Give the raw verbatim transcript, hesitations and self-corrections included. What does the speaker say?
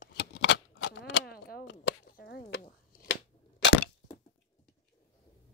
Come on, go through.